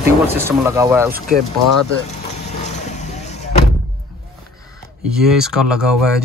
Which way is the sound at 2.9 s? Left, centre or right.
Left.